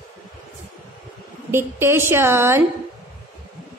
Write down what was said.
Dictation.